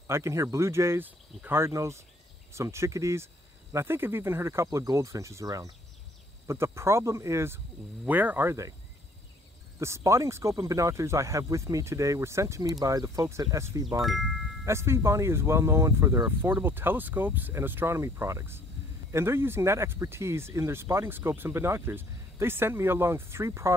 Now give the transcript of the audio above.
I can hear blue jays and cardinals, some chickadees, and I think I've even heard a couple of goldfinches around. But the problem is, where are they? The spotting scope and binoculars I have with me today were sent to me by the folks at SVBONY. SVBONY is well known for their affordable telescopes and astronomy products, and they're using that expertise in their spotting scopes and binoculars. They sent me along three products.